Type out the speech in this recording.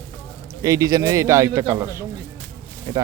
এই ডিজাইনের এটা আরেকটা কালার, এটা।